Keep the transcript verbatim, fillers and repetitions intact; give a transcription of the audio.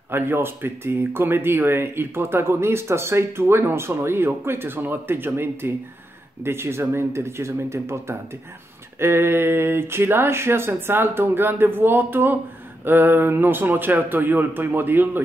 agli ospiti, come dire, il protagonista sei tu e non sono io. Questi sono atteggiamenti decisamente, decisamente importanti. Eh, ci lascia senz'altro un grande vuoto, eh, non sono certo io il primo a dirlo.